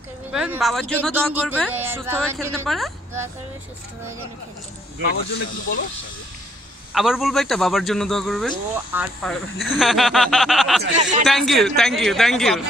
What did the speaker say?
বাবার জন্য দোয়া করবে, সুস্থভাবে খেলতে পারে। দোয়া করবে সুস্থ হয়ে যেন খেলতে পারে। বাবার জন্য কিছু বলো। আবার বলবো একটা, বাবার জন্য দোয়া করবেন। ও আর পারবে না। Thank you, thank you, thank you.